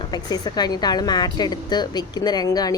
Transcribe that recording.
അപ്പോൾ എക്സസൈസ് ഒക്കെ കഴിഞ്ഞിട്ട് ആൾ മാറ്റ് എടുത്ത് വെക്കുന്ന രംഗമാണ്.